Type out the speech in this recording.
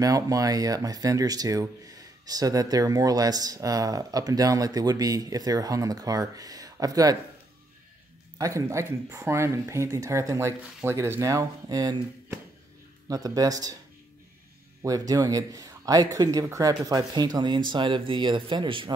Mount my fenders to, so that they're more or less up and down like they would be if they were hung on the car. I can prime and paint the entire thing like it is now, and not the best way of doing it. I couldn't give a crap if I paint on the inside of the fenders.